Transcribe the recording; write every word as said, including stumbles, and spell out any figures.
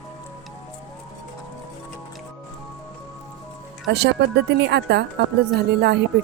अशा पद्धतीने आता आपलं झालेलं आहे.